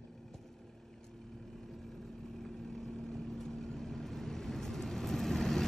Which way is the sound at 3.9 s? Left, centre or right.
Centre.